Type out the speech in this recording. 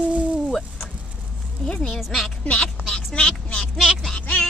His name is Mac. Mac, Max, Mac, Max, Max, Max.